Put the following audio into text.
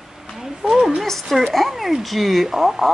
Oh, Mr. Energy. Oo.